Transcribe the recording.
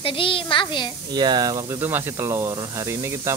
Jadi maaf ya. Iya, waktu itu masih telur. Hari ini kita